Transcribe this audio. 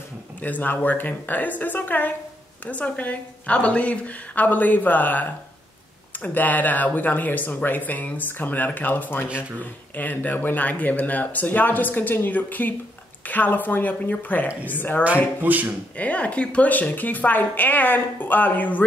It's not working. It's okay. It's okay. I believe that we're going to hear some great things coming out of California. That's true. And we're not giving up. So y'all just continue to keep California up in your prayers. Yeah. All right? Keep pushing. Yeah, keep pushing. Keep fighting. And you